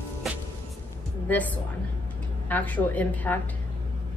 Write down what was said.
This one, actual impact.